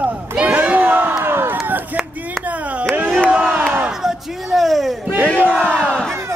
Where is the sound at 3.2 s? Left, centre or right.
Right.